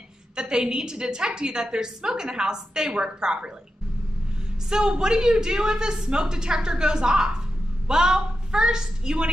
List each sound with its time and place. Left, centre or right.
0.4 s a woman's voice: centre
4.6 s a woman's voice: centre